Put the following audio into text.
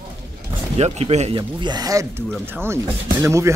Yep, keep your hand. Yeah, move your head, dude. I'm telling you. And then move your